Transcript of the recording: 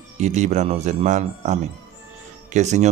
y líbranos del mal. Amén. Que el Señor